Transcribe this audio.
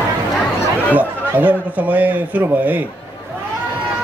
ल, हजुरहरूको समय सुरु भयो है।